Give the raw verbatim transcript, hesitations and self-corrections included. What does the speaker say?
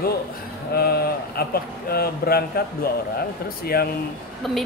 Bu, eh, apa eh, berangkat dua orang, terus yang